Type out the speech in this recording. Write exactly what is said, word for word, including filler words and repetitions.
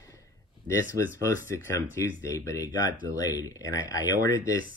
This was supposed to come Tuesday, but it got delayed. And I, I ordered this.